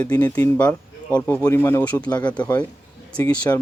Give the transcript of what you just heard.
দিনে 3 বার অল্প পরিমাণে ওষুধ লাগাতে হয়। চিকিৎসার।